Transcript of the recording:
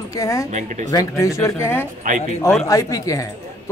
के हैं, वेंकटेश्वर के हैं और आईपी के हैं।